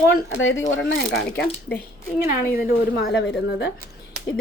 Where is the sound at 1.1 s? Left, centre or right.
Centre.